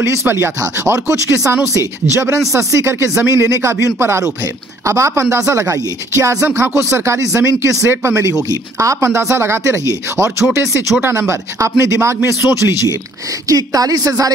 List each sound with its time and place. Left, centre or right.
0.0 s speech: right
4.8 s speech: right
13.5 s a woman's voice: right